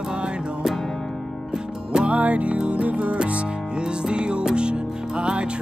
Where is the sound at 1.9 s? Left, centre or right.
Centre.